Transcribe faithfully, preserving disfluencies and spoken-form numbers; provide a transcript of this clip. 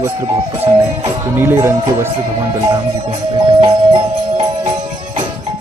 वस्त्र बहुत पसंद है, तो नीले रंग के वस्त्र भगवान बलराम जी को यहाँ पे पहना रहे हैं।